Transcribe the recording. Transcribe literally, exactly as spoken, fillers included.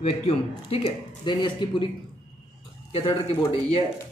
Vacuum, ठीक है। Then ये इसकी पूरी कैथेटर की बॉडी, ये।